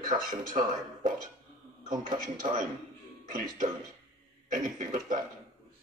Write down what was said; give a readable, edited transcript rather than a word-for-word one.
Concussion time. What? Concussion time? Please don't. Anything but that.